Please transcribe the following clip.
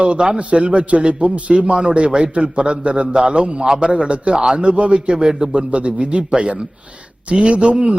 தான் செல்வ செழிப்பும் சீமானுடைய வயிற்றில் பிறந்திருந்தாலும் அவர்களுக்கு அனுபவிக்க வேண்டும் என்பது விதி பயன். தீதும்.